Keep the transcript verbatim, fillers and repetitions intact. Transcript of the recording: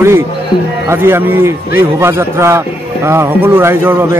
কৰি আজি আমি এই শোভাযাত্ৰা সকলো ৰাইজৰ বাবে।